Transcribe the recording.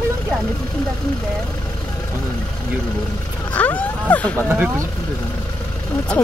훈련기 안 해주신다던데. 저는 이유를 모릅니다. 항상 만나 뵙고 싶은데 저는.